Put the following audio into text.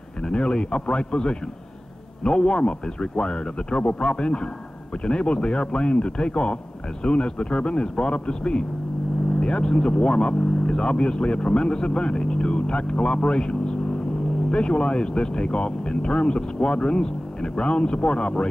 in a nearly upright position. No warm-up is required of the turboprop engine, which enables the airplane to take off as soon as the turbine is brought up to speed. The absence of warm-up is obviously a tremendous advantage to tactical operations. Visualize this takeoff in terms of squadrons in a ground support operation.